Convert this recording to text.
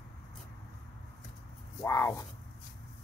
Wow.